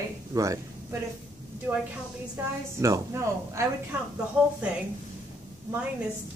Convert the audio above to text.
Right. But if, do I count these guys? No. No, I would count the whole thing minus.